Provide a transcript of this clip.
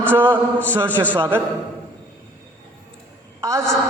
सहर्ष स्वागत. आज.